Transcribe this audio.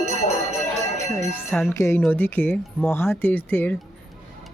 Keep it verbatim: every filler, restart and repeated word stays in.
এই স্থানকে, এই নদীকে মহাতীর্থের।